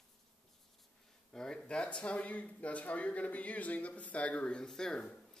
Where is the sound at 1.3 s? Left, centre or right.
Centre.